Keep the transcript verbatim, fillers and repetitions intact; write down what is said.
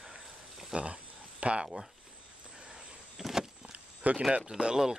uh, power. Hooking up to the little